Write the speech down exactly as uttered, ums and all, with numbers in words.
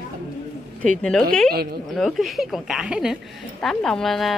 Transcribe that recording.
Thì, thì nửa ký, Ừ, nửa ký. Nửa ký còn cãi nữa. tám đồng là, là.